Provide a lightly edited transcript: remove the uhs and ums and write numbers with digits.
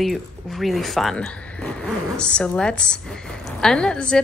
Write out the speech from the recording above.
Really fun. So let's unzip.